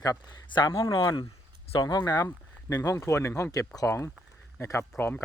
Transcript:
ครับ3ห้องนอน 2 ห้องน้ำ1ห้องครัว 1 ห้องเก็บของนะครับพร้อมกับ